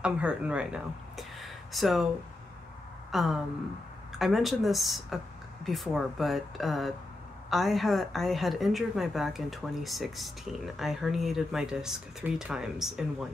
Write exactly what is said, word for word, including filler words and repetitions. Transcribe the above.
I'm hurting right now. So, um, I mentioned this uh, before, but uh, I had I had injured my back in twenty sixteen. I herniated my disc three times in one